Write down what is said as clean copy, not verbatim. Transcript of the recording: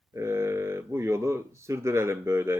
Bu yolu sürdürelim böyle.